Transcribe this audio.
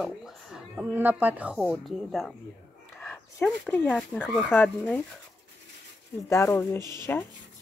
На подходе, да. Всем приятных выходных, здоровья, счастья.